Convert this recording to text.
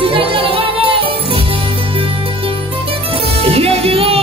Ya llegó.